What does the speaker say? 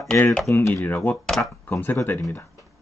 L01이라고 딱 검색을 때립니다.